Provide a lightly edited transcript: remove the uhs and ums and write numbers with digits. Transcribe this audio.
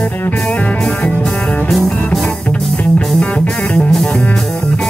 (no speech)